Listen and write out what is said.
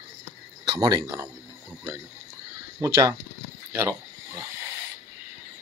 噛まれんかな、このくらいの。もーちゃん、やろう。ほら。